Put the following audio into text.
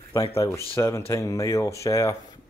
I think they were 17 mil shaft.